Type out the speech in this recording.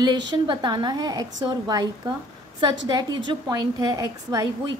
Relation बताना है x और वाई का सच that ये जो पॉइंट है एक्स वाई वो।